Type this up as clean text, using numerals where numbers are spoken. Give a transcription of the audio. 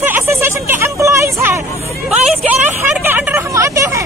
Association के employees हैं, 22-11 head के अंडर हम आते हैं।